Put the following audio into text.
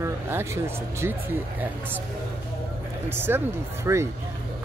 Actually, it's a GTX. In 73,